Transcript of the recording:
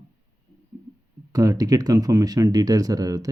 Ticket confirmation details ಎಲ್ಲ ಇರುತ್ತೆ.